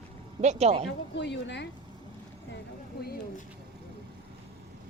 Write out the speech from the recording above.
เบะจ่อย เขาก็คุยอยู่นะ เออเขาก็คุยอยู่